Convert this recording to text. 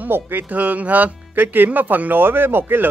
Một cái thương hơn. Cái kiếm mà phần nối với một cái lưỡi.